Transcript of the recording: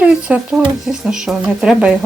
То, звісно, що не треба його.